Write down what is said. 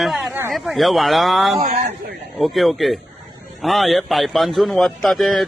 हे व्हाळान. ओके, हा, हे पायपांसून वता ते.